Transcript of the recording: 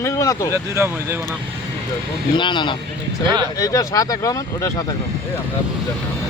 মিলবো না তো। এটা দুই রকম হয়ে যাইব না। না না না, এইটা স্বাদ একরকম, ওটা স্বাদ একরকম। এই আমরা বুঝলাম না।